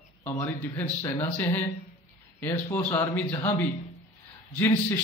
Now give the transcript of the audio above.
हमारी डिफेंस सेना से हैं, air force, army, जहां भी जिन।